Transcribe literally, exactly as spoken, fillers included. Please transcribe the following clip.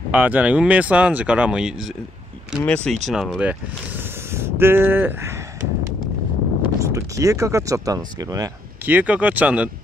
あ、じゃない、運命数暗示からも運命数いちなので、で、ちょっと消えかかっちゃったんですけどね。消えかかっちゃうんだ。